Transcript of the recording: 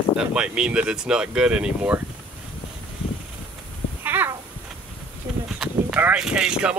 That might mean that it's not good anymore. How? All right, Cade, come